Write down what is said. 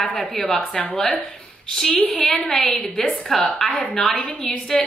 I've got a P.O. box down below. She handmade this cup. I have not even used it.